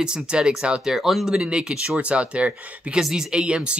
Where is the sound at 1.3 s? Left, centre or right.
Centre.